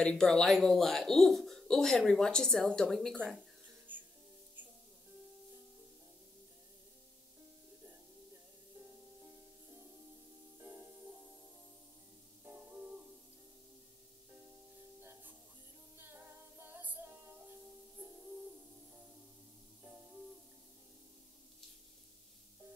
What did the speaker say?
Bro, I ain't gonna lie. Ooh, ooh, Henry, watch yourself. Don't make me cry.